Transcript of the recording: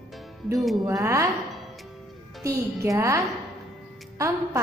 2, 3, 4.